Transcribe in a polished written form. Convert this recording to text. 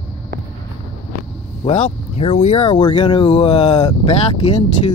Well, here we are. We're going to back into